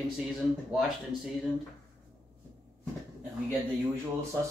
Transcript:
Seasoned, washed and seasoned. And we get the usual suspects.